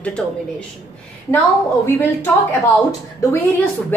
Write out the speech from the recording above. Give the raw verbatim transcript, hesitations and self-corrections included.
Determination. Now uh, we will talk about the various